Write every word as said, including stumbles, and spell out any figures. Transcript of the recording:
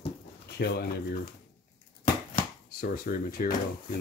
kill any of your sorcery material in.